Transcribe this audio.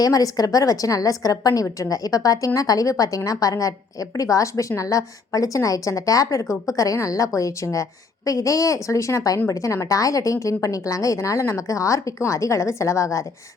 அதே மாதிரி ஸ்க்ரப்பர் வச்சு நல்லா ஸ்க்ரப் பண்ணி விட்டுருங்க. இப்போ பார்த்தீங்கன்னா கழிவு பார்த்தீங்கன்னா பாருங்கள் எப்படி வாஷ் பேஷன் நல்லா பளிச்சுன்னு ஆயிடுச்சு. அந்த டேப்பில் இருக்க உப்பு கரையும் நல்லா போயிடுச்சுங்க. இப்போ இதே சொல்யூஷனை பயன்படுத்தி நம்ம டாய்லெட்டையும் க்ளீன் பண்ணிக்கலாங்க. இதனால் நமக்கு ஹார்பிக்கும் அதிக அளவு செலவாகாது.